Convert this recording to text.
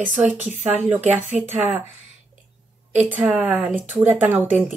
Eso es quizás lo que hace esta lectura tan auténtica.